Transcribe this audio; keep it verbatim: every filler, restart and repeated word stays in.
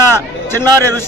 చిన్నారి.